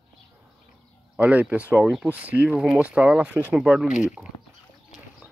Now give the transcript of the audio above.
Olha aí, pessoal, impossível. Vou mostrar lá na frente no bar do Nico.